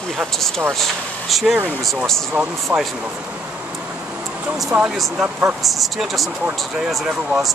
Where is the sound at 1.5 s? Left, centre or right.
Right.